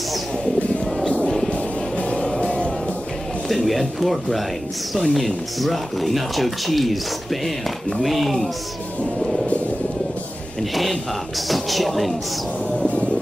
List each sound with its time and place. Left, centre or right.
1.5 s music: left
3.4 s speech: centre
8.0 s speech: centre
10.6 s speech: centre
12.7 s music: left